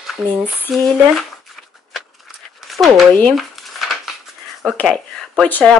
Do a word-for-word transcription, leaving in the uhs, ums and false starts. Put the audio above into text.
Mensile. Poi, ok, poi c'è.